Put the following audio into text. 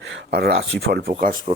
আর রাশিফল প্রকাশ করছি।